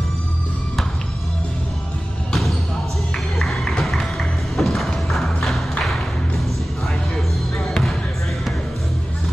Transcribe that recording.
9-2.